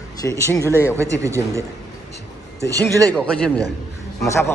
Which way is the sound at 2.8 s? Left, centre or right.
Centre.